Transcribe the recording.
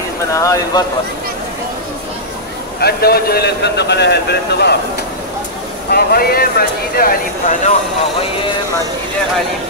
من أهالي البصرة. التوجه إلى الفندق الأهل بالانتظار. آقای مجید علی پناه، آقای مجید علی.